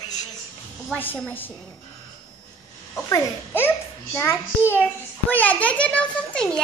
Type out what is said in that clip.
Washing machine. Open it. Oops, not here. Kuya, did you know something?